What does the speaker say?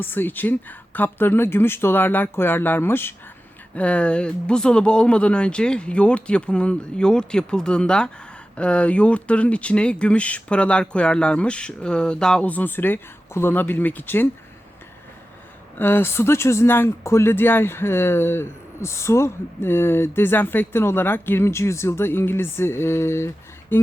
İçin kaplarına gümüş dolarlar koyarlarmış. Buzdolabı olmadan önce yoğurt yapıldığında yoğurtların içine gümüş paralar koyarlarmış. Daha uzun süre kullanabilmek için. Suda çözünen kolloidal su dezenfektan olarak 20. yüzyılda İngiliz.